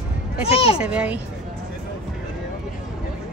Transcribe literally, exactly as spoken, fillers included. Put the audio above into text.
Ese que se ve ahí.